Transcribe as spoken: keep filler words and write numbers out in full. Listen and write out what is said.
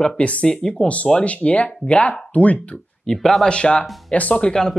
para P C e consoles e é gratuito. E para baixar é só clicar no